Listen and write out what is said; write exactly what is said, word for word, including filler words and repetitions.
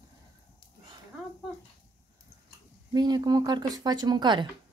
Și apă. Bine că măcar că se face mâncarea.